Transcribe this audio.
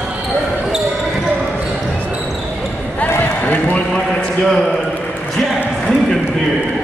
3-point bucket's good. Jack Clinkenbeard.